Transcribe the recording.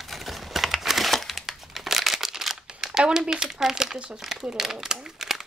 I wouldn't be surprised if this was Poodle again.